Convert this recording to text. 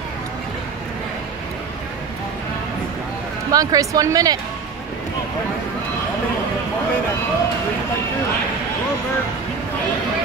Come on, Chris, 1 minute. 1 minute.